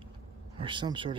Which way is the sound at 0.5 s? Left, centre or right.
Centre.